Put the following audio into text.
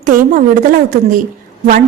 తేమ విడుదలవుతుంది.